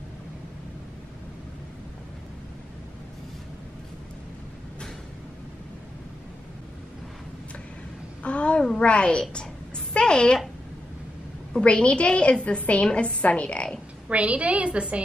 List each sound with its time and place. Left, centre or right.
8.2 s babbling: left
9.9 s speech: centre
11.6 s a woman's voice: left
14.0 s a woman's voice: right